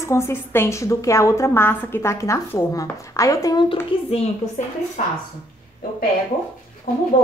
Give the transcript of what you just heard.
Consistente do que a outra massa que tá aqui na forma. Aí eu tenho um truquezinho que eu sempre faço. Eu pego, como o bolo